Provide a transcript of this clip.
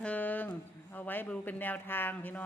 ทิง เอาไว้ดูเป็นแนวทางพี่น้อง